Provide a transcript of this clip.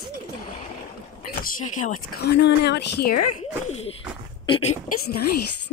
Check out what's going on out here. It's nice.